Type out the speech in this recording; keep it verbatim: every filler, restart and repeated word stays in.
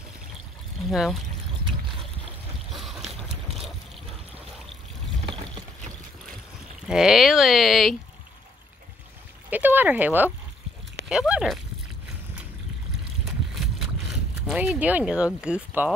No. Haley! Get the water, Halo. Get water. What are you doing, you little goofball?